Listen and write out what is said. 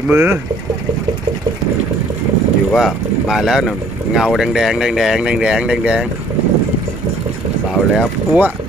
มือ อยู่ว่ามาแล้วนะเงาแดงแดงแดงแดงแดงแดงแดงแดง เบาแล้วปั๊ว